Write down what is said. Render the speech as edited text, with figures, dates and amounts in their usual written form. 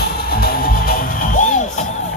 Links.